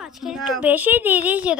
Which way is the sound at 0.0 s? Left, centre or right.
Centre.